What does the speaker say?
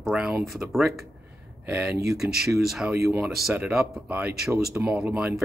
Brown for the brick, and you can choose how you want to set it up. I chose to model mine.